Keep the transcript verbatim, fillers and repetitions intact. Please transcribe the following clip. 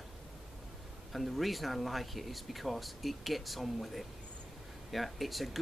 And the reason I like it is because it gets on with it. Yeah, it's a good.